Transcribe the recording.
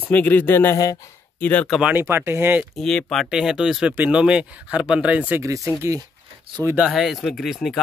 इसमें ग्रीस देना है। इधर कबाड़ी पाटे हैं, ये पाटे हैं तो इसमें पिनों में हर 15 इंच से ग्रीसिंग की सुविधा है। इसमें ग्रीस निकाल।